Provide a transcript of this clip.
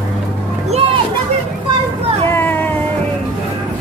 Yay! Yay!